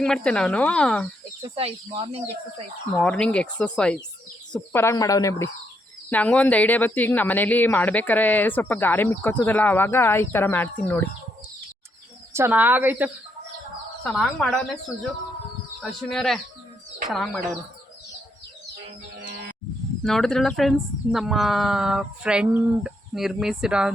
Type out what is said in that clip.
ಮಾಡ್ತೇನೆ ಅವನು. Exercise, morning exercise. Morning exercise ಸೂಪರಾಗಿ ಮಾಡವನೇ ಬಿಡಿ. ನಂಗೂ ಒಂದು ಐಡಿಯಾ ಬತ್ತಿ. ಈಗ ನಮ್ಮ ಮನೇಲಿ ಮಾಡ್ಬೇಕಾರೆ ಸ್ವಲ್ಪ ಗಾರೆ ಮಿಕ್ಕೋತದಲ್ಲ, ಆವಾಗ ಈ ಥರ ಮಾಡ್ತೀನಿ ನೋಡಿ. ಚೆನ್ನಾಗೈತೆ, ಚೆನ್ನಾಗಿ ಮಾಡೋನೆ ಸುಜು. ಅಶ್ವಿನಿ ಅವರೇ, ಚೆನ್ನಾಗಿ ಮಾಡೋನೆ. ನೋಡಿದ್ರಲ್ಲ ಫ್ರೆಂಡ್ಸ್, ನಮ್ಮ ಫ್ರೆಂಡ್ ನಿರ್ಮಿಸಿರೋ.